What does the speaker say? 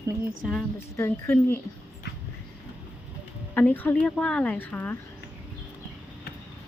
นี่จ้าเราจะเดินขึ้นนี่ อันนี้เขาเรียกว่าอะไรคะ?